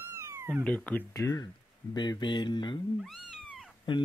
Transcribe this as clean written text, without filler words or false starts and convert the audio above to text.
Nda kudu bebenu.